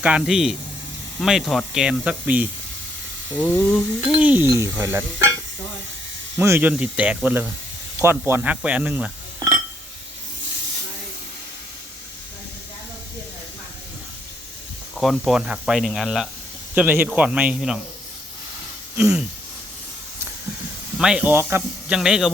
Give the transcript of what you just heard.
การที่ไม่ถอดแกนสักปี โอ้ย ข่อยละมือจนสิแตกหมดเลย ค้อนปอนหักไปอันนึงล่ะ ค้อนปอนหักไปหนึ่งอันละ จนได้เฮ็ดค้อนใหม่พี่น้อง ไม่ออกครับ จังได๋ก็